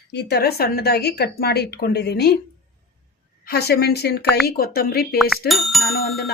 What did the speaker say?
ಈ ಥರ ಸಣ್ಣದಾಗಿ ಕಟ್ ಮಾಡಿ ಇಟ್ಕೊಂಡಿದ್ದೀನಿ. ಹಸಿಮೆಣಸಿನ್ಕಾಯಿ, ಕೊತ್ತಂಬರಿ ಪೇಸ್ಟ್ ನಾನು ಒಂದು.